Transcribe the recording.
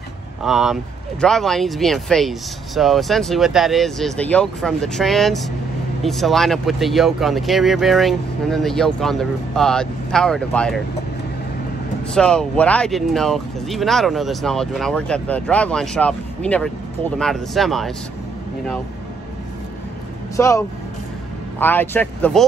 Driveline needs to be in phase. So essentially what that is, is the yoke from the trans needs to line up with the yoke on the carrier bearing and then the yoke on the power divider. So what I didn't know, because even I don't know this knowledge, when I worked at the driveline shop, we never pulled them out of the semis, you know. So I checked the volt.